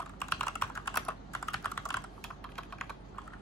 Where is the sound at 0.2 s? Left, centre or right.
Centre.